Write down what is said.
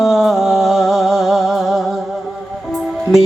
നീ.